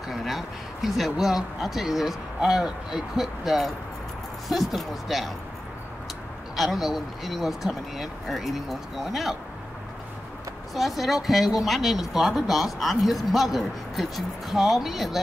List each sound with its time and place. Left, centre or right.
0.1 s speech: centre
6.5 s speech: centre
10.7 s speech: centre